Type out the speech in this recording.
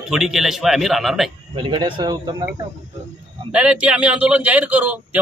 थोडी केल्याशिवाय आम्ही राहणार नाही. पलीकडे असं उतरणार का? नाही, ते आम्ही आंदोलन जाहीर करू.